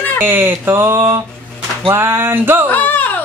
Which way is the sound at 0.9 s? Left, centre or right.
Right.